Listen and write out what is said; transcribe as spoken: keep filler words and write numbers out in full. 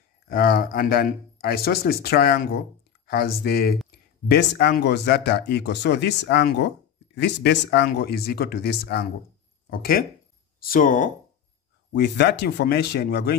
Uh, and an isosceles triangle has the base angles that are equal. So this angle, this base angle is equal to this angle. Okay? So with that information, we are going